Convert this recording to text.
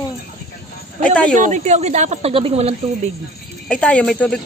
Ay tayo. Sabi ko, apat na gabi walang tubig. Ay tayo, may tubig.